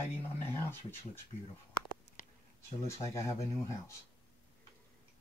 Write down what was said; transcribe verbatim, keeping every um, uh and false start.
Lighting on the house, which looks beautiful. So it looks like I have a new house.